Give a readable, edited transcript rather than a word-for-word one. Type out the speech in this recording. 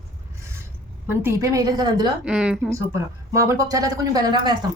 మనం తీపి వేయలేదు కదా అందులో. సూపర్. మామూలు పప్పు చారు అయితే కొంచెం బెల్లం రవ్వ వేస్తాం.